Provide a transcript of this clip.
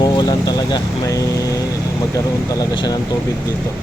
Umuulan talaga, may magkaroon talaga siya ng tubig dito.